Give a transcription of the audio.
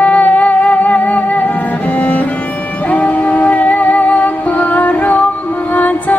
บรม